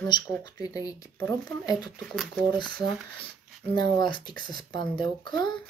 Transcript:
Колкото и да ги пробвам. Ето тук отгоре са на ластик с панделка.